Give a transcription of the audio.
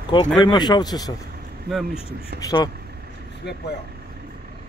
Koliko imaš ovce sad? Nemam ništa više. Što? Sve pojeo.